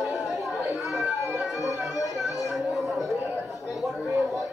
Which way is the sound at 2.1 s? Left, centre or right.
Centre.